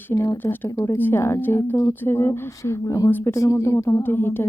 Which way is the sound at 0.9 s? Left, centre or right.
Left.